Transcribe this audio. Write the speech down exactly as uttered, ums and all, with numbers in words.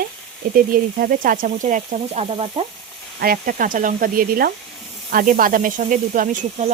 এতে দিয়ে দিতে হবে চা চামচের এক চামচ আদা বাটা আর একটা কাঁচা লঙ্কা দিয়ে দিলাম। আগে বাদামের সঙ্গে দুটো আমি শুকনো।